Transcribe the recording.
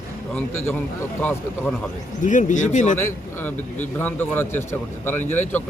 তদন্তে যখন তথ্য আসবে তখন হবে। দুজন বিজেপি অনেক বিভ্রান্ত করার চেষ্টা করছে, তারা নিজেরাই চক্র।